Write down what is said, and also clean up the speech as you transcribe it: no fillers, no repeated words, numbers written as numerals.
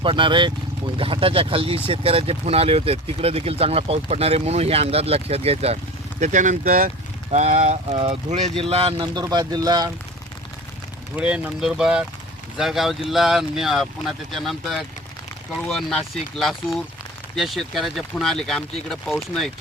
पडणार आहे. मग घाटाच्या खाली शेतकऱ्याचे फोन आले होते, तिकडे देखील चांगला पाऊस पडणार आहे, म्हणून हे अंदाज लक्षात घ्यायचा. त्याच्यानंतर धुळे जिल्हा, नंदुरबार जिल्हा, धुळे, नंदुरबार, जळगाव जिल्हा, पुन्हा त्याच्यानंतर कळवण, नाशिक, लासूर, त्या शेतकऱ्याचे फोन आले की आमच्या इकडे पाऊस नाही.